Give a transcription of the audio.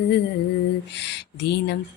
தினம்.